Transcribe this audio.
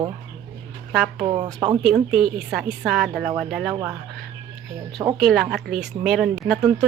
Tapos, paunti-unti, isa-isa, dalawa-dalawa. Ayun. So, okay lang. At least, meron natunto.